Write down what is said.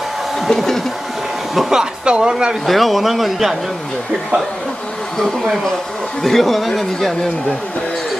너무 아싸 오락남이. 내가 원한 건 이게 아니었는데. 너무 많이 받았어. 내가 원한 건 이게 아니었는데.